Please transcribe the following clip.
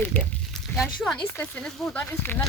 Yani şu an isteseniz buradan üstünden